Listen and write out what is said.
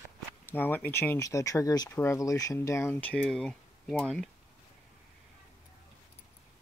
Now let me change the triggers per revolution down to 1.